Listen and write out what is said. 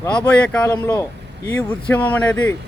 రాబోయే కాలంలో ఈ ఉద్యమం అనేది